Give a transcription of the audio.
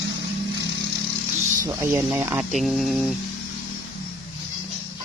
So, ayan na yung ating.